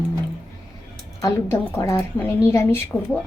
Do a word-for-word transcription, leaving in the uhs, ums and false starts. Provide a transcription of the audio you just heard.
আলুর দম করার, মানে নিরামিষ করব।